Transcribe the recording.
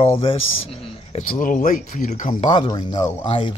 All this. It's a little late for you to come bothering, though.